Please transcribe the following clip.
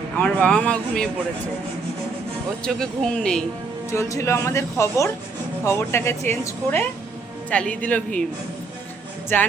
আমার বাবা মা ঘুমিয়ে পড়েছে, ওর চোখে ঘুম নেই। চলছিল আমাদের খবর, খবরটাকে চেঞ্জ করে চালিয়ে দিল ভীম। জানি।